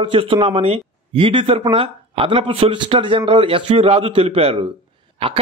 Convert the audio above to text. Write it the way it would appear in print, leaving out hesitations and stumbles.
చేస్తున్నామని ఈడీ తరపున అదనపు solicitor general SV రాజు తెలిపారు.